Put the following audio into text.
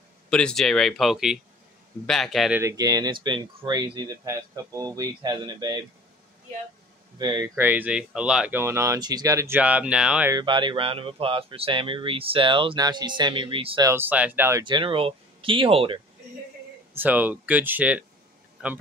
But it's J-Ray Pokey back at it again. It's been crazy the past couple of weeks, hasn't it, babe? Yep. Very crazy. A lot going on. She's got a job now. Everybody, round of applause for Sammy Resells. Now she's Sammy Resells slash Dollar General key holder. So, good shit. I'm